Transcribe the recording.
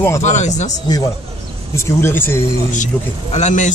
À la résidence? Oui, voilà. Puisque Huilerie, c'est bloqué. À la maison.